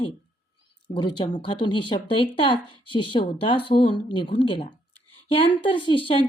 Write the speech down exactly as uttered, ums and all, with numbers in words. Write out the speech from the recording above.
गुरुच्या मुखातून हे शब्द ऐकताच शिष्य उदास होऊन निघून गेला. यानंतर शिष्यांच्या.